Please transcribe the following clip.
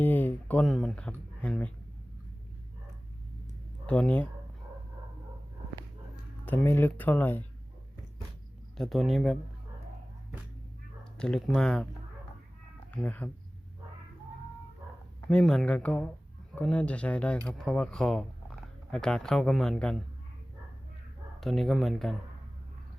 ที่ก้นมันครับ เห็นไหม ตัวนี้ จะไม่ลึกเท่าไหร่ แต่ตัวนี้แบบ จะลึกมาก เห็นไหมครับ ไม่เหมือนกันก็น่าจะใช้ได้ครับ เพราะว่าคอ อากาศเข้าก็เหมือนกัน ตัวนี้ก็เหมือนกัน